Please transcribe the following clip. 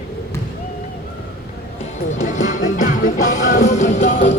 อกหักดัง